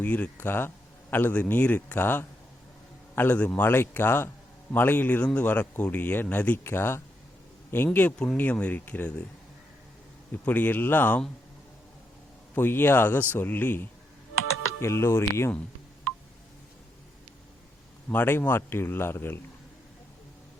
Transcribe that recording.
உயிருக்கா அல்லது நீருக்கா அல்லது மலைக்கா, மலையிலிருந்து வரக்கூடிய நதிக்கா? எங்கே புண்ணியம் இருக்கிறது? இப்படியெல்லாம் பொய்யாக சொல்லி எல்லோரையும் மடைமாற்றியுள்ளார்கள்.